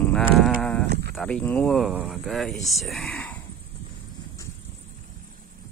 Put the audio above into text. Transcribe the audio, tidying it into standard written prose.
Nah, taringul guys.